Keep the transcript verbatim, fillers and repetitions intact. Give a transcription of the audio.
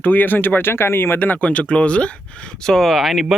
Two years నుంచి పరిచయం, కానీ ఈ మధ్య నాకు కొంచెం క్లోజ్. సో ఆయన ఇబ్బంది.